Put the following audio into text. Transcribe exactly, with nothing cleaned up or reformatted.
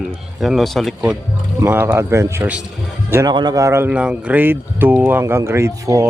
Yan o, sa likod, mga ka-adventures. Diyan ako nag-aral ng grade two hanggang grade four.